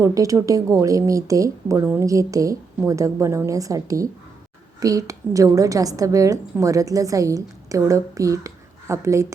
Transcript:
छोटे छोटे गोळे मी इथे बनवून घेते मोदक बनवण्यासाठी. पीठ जेवढं जास्त वेळ मरतलं जाईल तेवढं पीठ आपलं इथे.